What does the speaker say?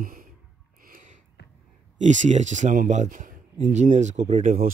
ECH Islamabad Engineers Cooperative House.